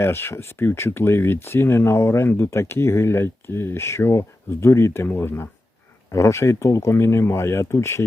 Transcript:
Теж співчутливі, ціни на оренду такі гилять, що здуріти можна. Грошей толком і немає, а тут ще.